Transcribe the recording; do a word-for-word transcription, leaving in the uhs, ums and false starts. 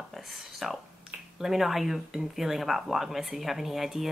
So let me know how you've been feeling about Vlogmas, if you have any ideas.